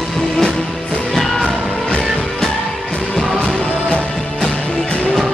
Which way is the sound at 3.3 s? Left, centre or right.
Left.